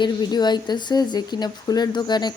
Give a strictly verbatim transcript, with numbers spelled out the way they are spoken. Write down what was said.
এর ভিডিও আইতেছে যে কিনা ফুলের দোকানে।